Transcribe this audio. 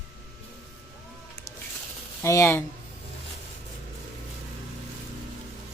Ayan.